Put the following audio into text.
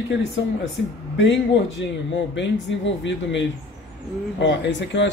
Que eles são assim bem gordinhos, amor, bem desenvolvido mesmo. Ó, esse aqui eu